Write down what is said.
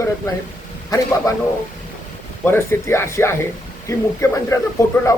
करत नाहीत. अरे बाबांनो, परिस्थिती अशी आहे की मुख्यमंत्र्याचा फोटो लावून.